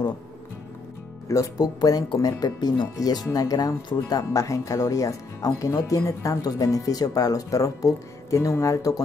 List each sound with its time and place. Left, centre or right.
1.3 s speech: left